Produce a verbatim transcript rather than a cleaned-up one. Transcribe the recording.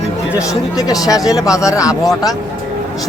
যে শুরু থেকে শেষ এলে বাজারের আবহাওয়াটা।